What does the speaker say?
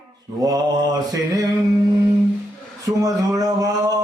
सुवासिनीं सुमधुरवा.